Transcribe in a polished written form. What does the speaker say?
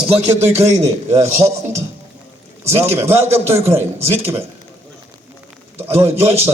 З блакитної країни. Holland. Звідки ви? Welcome to Ukraine. Звідки ви? Deutschland.